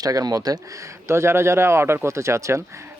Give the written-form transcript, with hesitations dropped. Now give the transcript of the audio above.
টাকার মধ্যে। তো যারা যারা অর্ডার করতে চাচ্ছেন,